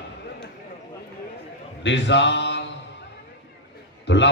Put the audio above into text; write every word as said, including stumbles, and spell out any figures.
Nizal.